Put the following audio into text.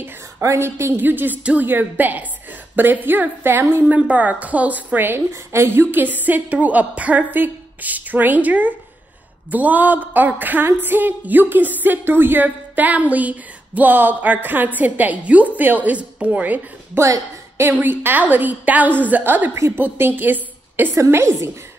Or anything, you just do your best. But if you're a family member or a close friend and you can sit through a perfect stranger vlog or content, you can sit through your family vlog or content that you feel is boring, but in reality, thousands of other people think it's amazing.